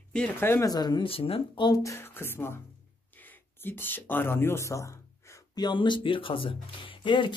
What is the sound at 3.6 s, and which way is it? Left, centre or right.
Speech, left.